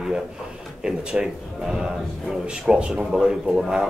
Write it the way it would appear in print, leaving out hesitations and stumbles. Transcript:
the team. You know, he squats an unbelievable amount.